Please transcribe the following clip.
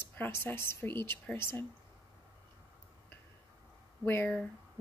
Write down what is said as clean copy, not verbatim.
Process for each person, where